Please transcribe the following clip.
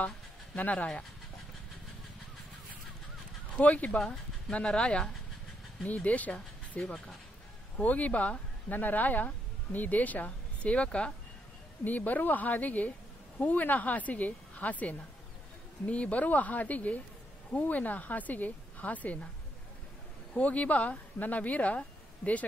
ನನ್ನ ರಾಯ. ಹೋಗಿ ಬಾ ನನ್ನ ರಾಯ, ನೀ ದೇಶ ಸೇವಕ. ಹೋಗಿ ಬಾ ನನ್ನ ರಾಯ, ನೀ ದೇಶ ಸೇವಕ. ನೀ ಬರುವ ಹಾದಿಗೆ ಹೂವಿನ ಹಾಸಿಗೆ ಹಾಸೇನ. ನೀ ಬರುವ ಹಾದಿಗೆ ಹೂವಿನ ಹಾಸಿಗೆ ಹಾಸೇನ. ಹೋಗಿ ಬಾ ನನ್ನ ವೀರ ದೇಶ.